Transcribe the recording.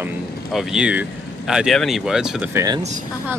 of you. Do you have any words for the fans?